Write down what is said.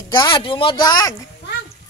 God, umadag!